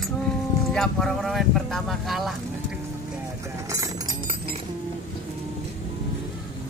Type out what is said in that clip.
Siap moro-moro main pertama kalah. Aduh, gak ada.